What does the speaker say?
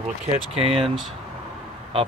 Catch cans. I've